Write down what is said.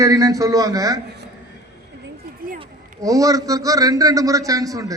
சொல்லுவாங்க. ஒவ்வொருத்தருக்கும் ரெண்டு ரெண்டு முறை சான்ஸ் உண்டு.